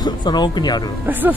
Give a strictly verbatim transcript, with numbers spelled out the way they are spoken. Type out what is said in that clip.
その奥にある。そう。